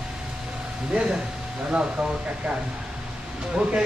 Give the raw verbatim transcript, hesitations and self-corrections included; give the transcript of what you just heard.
Beleza? Vai lá, o Caô Cacá. Ok.